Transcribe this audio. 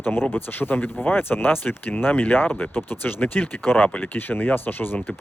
Там робиться, що там відбувається, наслідки на мільярди. Тобто це ж не тільки корабль, який ще не ясно, що з ним типу.